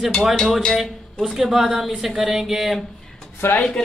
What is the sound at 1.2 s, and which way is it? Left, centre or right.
Speech, centre.